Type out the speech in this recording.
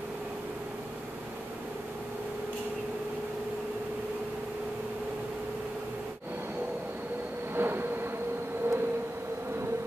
(no speech)